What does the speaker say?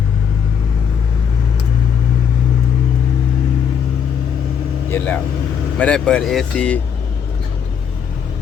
เย็นแล้ว ไม่ได้เปิด AC.